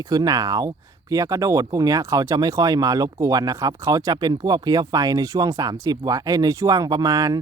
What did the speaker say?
คือหนาว เพลี้ยกระโดดพวกนี้เขาจะไม่ค่อยมารบกวนนะครับ เขาจะเป็นพวกเพลี้ยไฟในช่วง 30 วันในช่วงประมาณ